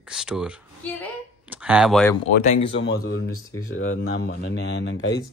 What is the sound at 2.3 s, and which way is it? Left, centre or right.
Speech, centre.